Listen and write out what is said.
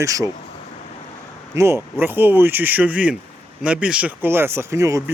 Знайшов. Но, враховуючи, що він на більших колесах, в нього.